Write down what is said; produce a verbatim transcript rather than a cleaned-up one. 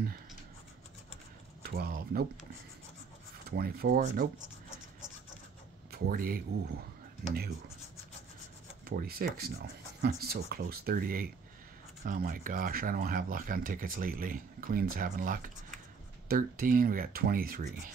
twelve, nope. twenty-four, nope. forty-eight, ooh, no. forty-six, no. So close, thirty-eight. Oh my gosh, I don't have luck on tickets lately. Queen's having luck. thirteen, we got twenty-three.